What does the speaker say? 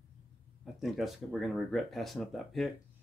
I think we're going to regret passing up that pick.